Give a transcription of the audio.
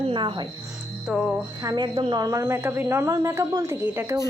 না হয়। তো আমি একদম নর্মাল মেকআপই, নর্মাল মেকআপ বলতে কি এটাকেও।